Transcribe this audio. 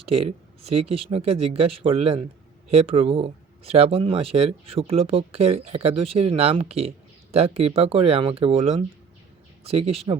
শ্রীকৃষ্ণকে জিজ্ঞাসা করলেন, হে প্রভু, শ্রাবণ মাসের শুক্লপক্ষের একাদশীর নাম কি তা কৃপা করে আমাকে বলুন। শ্রীকৃষ্ণ।